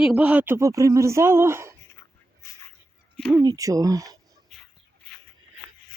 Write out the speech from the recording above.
Їх багато попримерзало. Ну нічого.